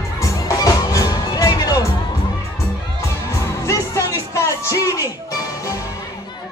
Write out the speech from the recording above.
Play me now. This song is called Genie.